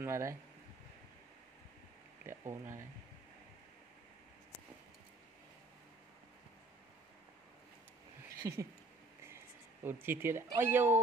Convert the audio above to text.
មកដែរលាក់អូនហើយអូនជីទៀតអូយោ។